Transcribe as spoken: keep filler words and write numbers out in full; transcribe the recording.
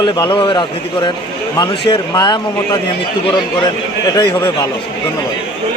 ভালোভাবে রাজনীতি করেন, মানুষের মায়া মমতা নিয়ে মৃত্যুবরণ করেন, এটাই হবে ভালো। ধন্যবাদ।